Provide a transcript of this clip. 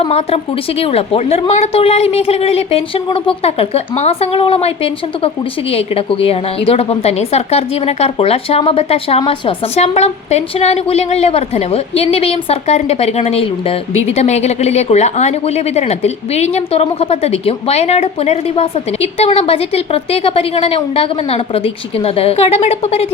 മാത്രം കുടിശ്ശികയുള്ളപ്പോൾ നിർമ്മാണ തൊഴിലാളി മേഖലകളിലെ പെൻഷൻ ഗുണഭോക്താക്കൾക്ക് മാസങ്ങളോളമായി പെൻഷൻ തുക കുടിശ്ശികയായി കിടക്കുകയാണ്. ഇതോടൊപ്പം തന്നെ സർക്കാർ ജീവനക്കാർക്കുള്ള ക്ഷാമബത്ത, ക്ഷാമാശ്വാസം, ശമ്പളം, പെൻഷൻ ആനുകൂല്യങ്ങളിലെ വർധനവ് എന്നിവയും സർക്കാരിന്റെ പരിഗണനയിലുണ്ട്. വിവിധ മേഖലകളിലേക്കുള്ള ആനുകൂല്യ വിതരണത്തിൽ വിഴിഞ്ഞം തുറമുഖ പദ്ധതിക്കും വയനാട് പുനരധിവാസത്തിനും ഇത്തവണ ബജറ്റിൽ പ്രത്യേക പരിഗണന ഉണ്ടാകുമെന്നാണ് പ്രതീക്ഷിക്കുന്നത്. കടമെടുപ്പ് പരിധി.